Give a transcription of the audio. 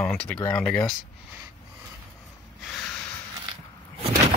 Onto the ground, I guess.